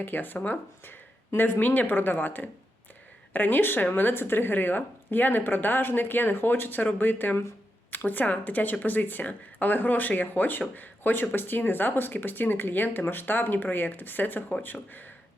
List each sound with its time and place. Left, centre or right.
0.0 s speech: left